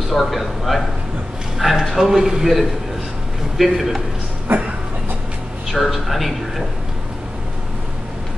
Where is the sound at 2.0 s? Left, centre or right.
Centre.